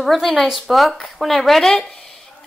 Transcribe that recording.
A really nice book. When I read it,